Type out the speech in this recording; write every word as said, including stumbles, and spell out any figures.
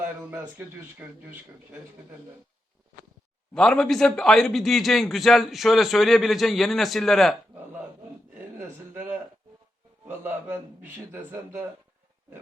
Ayrılma eski Düzköy, Düzköy, eski derler. Var mı bize ayrı bir diyeceğin, güzel şöyle söyleyebileceğin yeni nesillere? Vallahi yeni nesillere vallahi ben bir şey desem de.